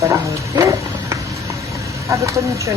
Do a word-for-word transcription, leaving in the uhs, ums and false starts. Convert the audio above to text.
பண்ணிட்டு அது கொஞ்சம்.